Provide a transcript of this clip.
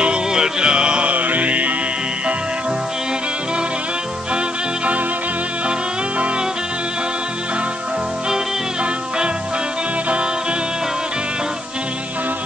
Glory.